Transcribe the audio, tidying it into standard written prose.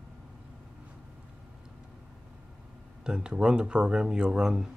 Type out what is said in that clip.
Then to run the program, you'll run